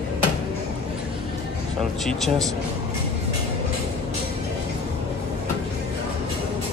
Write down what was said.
Salchichas.